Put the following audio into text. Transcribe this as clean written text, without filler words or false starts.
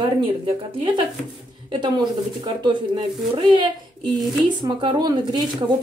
Гарнир для котлеток. Это может быть и картофельное пюре, и рис, макароны, гречка. В